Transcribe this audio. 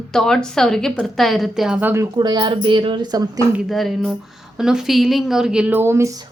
Thoughts ಅವರಿಗೆ ಬರ್ತಾ ಇರುತ್ತೆ ಯಾವಾಗಲೂ ಕೂಡ. ಯಾರು ಬೇರೆಯವ್ರು ಸಮಥಿಂಗ್ ಇದ್ದಾರೇನೋ ಅನ್ನೋ ಫೀಲಿಂಗ್ ಅವ್ರಿಗೆಲ್ಲೋ ಮಿಸ್.